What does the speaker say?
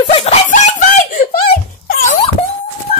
Fight, fight, fight, fight, fight!